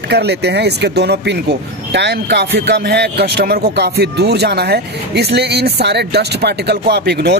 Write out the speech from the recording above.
कर लेते हैं इसके दोनों पिन को। टाइम काफ़ी कम है, कस्टमर को काफ़ी दूर जाना है, इसलिए इन सारे डस्ट पार्टिकल को आप इग्नोर।